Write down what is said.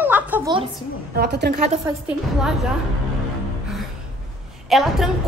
Lá, por favor. Como assim, mano? Ela tá trancada faz tempo lá já. Ela trancou.